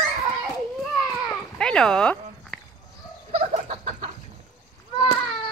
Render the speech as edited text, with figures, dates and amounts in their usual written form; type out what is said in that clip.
Hello.